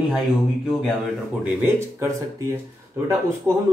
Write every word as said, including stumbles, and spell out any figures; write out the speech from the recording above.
High होगी कि वो गैल्वेनोमीटर को डैमेज कर सकती है। तो बेटा उसको हम।